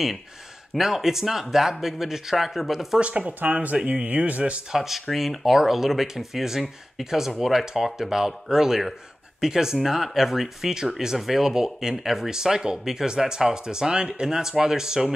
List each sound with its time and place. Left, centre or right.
0.7 s speech: centre
3.0 s speech: right
4.7 s speech: centre